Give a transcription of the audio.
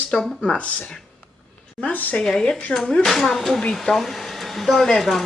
Tą masę. Masę jajeczną już mam ubitą, dolewam.